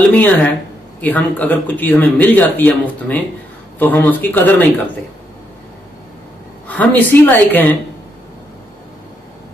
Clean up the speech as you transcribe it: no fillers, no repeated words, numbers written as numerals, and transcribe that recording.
अलमिया है कि हम अगर कुछ चीज हमें मिल जाती है मुफ्त में तो हम उसकी कदर नहीं करते। हम इसी लायक हैं।